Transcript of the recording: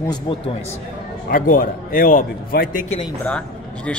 Com os botões. Agora, é óbvio, vai ter que lembrar de deixar